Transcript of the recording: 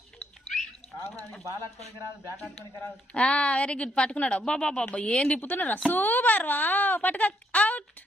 Very good, పట్టుకున్నాడు. అబ్బా బాబా, ఏం తిప్పుతున్నాడు, సూపర్. వా, పట్టుకో, అవుట్.